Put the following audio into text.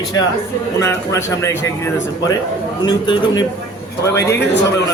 ওনার সামনে এসে ঘিরে দিয়েছে। পরে উনি উত্তেজিত, উনি সবাই বাইরে গেছে, সবাই ওনার।